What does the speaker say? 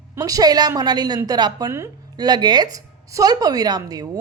मग शैला म्हणाली, नंतर आपण लगेच स्वल्पविराम देऊ.